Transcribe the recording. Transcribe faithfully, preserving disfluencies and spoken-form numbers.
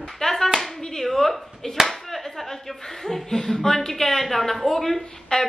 Das war's mit dem Video. Ich hoffe, es hat euch gefallen und gebt gerne einen Daumen nach oben. Ähm,